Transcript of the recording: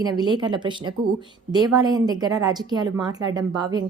విలేకరుల ప్రశ్నకు దేవాలయం దగ్గర రాజకీయాలు మాట్లాడడం భావ్యం.